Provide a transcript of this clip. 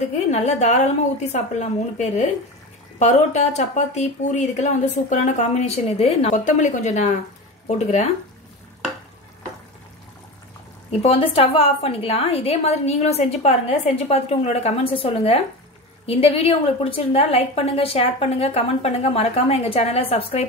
இதுக்கு நல்லா தாராளமாக ஊற்றி சாப்பிடலாம் 3 பேர். பரோட்டா, சப்பாத்தி, பூரி இதுக்கெல்லாம் வந்து சூப்பரான காம்பினேஷன் இது. நான் கொத்தமல்லி கொஞ்சம் நான் போட்டுக்கிறேன். இப்போ வந்து ஸ்டவ் ஆஃப் பண்ணிக்கலாம். இதே மாதிரி நீங்களும் செஞ்சு பாருங்க. செஞ்சு பார்த்துட்டு உங்களோட கமெண்ட்ஸை சொல்லுங்க. இந்த வீடியோ உங்களுக்கு பிடிச்சிருந்தா லைக் பண்ணுங்க, ஷேர் பண்ணுங்க, கமெண்ட் பண்ணுங்க. மறக்காம எங்க சேனலை சப்ஸ்கிரைப்.